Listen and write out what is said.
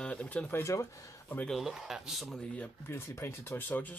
Let me turn the page over, and we're going to look at some of the beautifully painted toy soldiers.